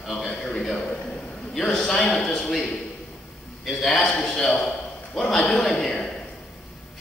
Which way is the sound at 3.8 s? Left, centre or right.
Centre.